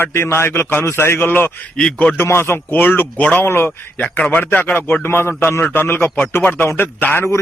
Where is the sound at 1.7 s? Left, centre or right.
Centre.